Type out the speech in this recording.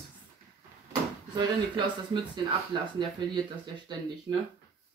Soll der Niklaus das Mützchen ablassen? Der verliert das ja ständig, ne?